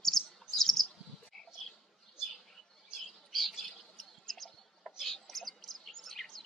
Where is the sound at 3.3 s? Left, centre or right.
Centre.